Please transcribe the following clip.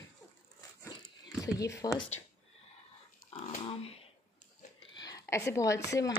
सो ये फर्स्ट, ऐसे बहुत से वहाँ।